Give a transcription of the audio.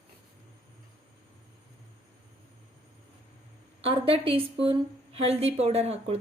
ಅರ್ಧ tea spoon ಹಳದಿ powder.